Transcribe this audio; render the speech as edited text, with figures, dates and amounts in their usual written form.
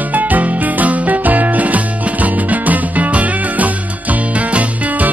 (no speech)